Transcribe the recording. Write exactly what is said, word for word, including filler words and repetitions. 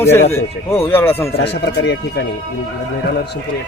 वेगळा संशय. हो, वेगळा संशय. तर अशा प्रकारे या ठिकाणी नीरा नरसिंहपूर या.